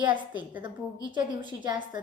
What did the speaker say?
असते, तर भोगीच्या दिवशी जे असतं.